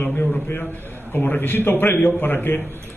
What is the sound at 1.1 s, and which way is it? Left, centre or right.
A man's voice, left.